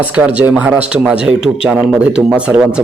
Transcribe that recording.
नमस्कार, जय महाराष्ट्र. माझ्या यूट्यूब चॅनलमध्ये तुम्हा सर्वांचं.